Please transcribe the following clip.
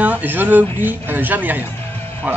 Je n'oublie jamais rien. Voilà.